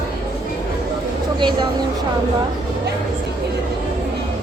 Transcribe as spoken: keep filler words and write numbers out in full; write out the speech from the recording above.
Çok heyecanlıyım şu anda.